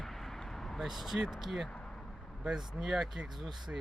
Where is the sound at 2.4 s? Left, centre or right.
Centre.